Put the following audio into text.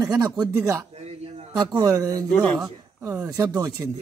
కన్నా కొద్దిగా తక్కువ రేంజ్లో శబ్దం వచ్చింది.